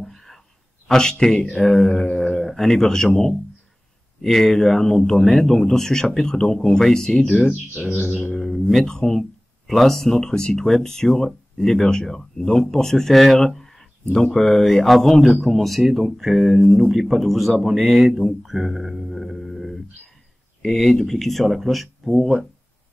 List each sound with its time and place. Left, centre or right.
0.0 s a sound: centre
0.8 s speech: centre
4.2 s speech: centre
7.4 s speech: centre
8.4 s speech: centre